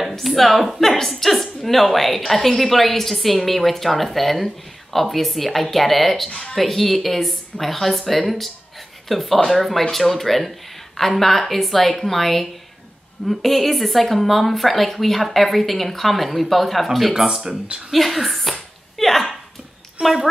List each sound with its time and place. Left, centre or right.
0.2 s a woman's voice: centre
17.9 s a sound: centre
20.0 s a woman's voice: right